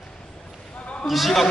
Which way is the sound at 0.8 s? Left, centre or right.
Left.